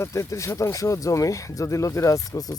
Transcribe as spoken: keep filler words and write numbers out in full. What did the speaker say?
তেত্রিশ শতাংশ জমি যদি লতিরাজ কচু।